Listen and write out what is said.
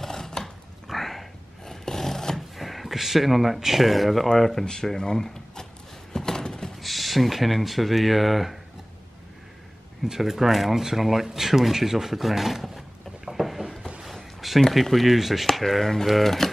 Because sitting on that chair that I have been sitting on, sinking into the ground, and I'm like 2 inches off the ground. I've seen people use this chair, and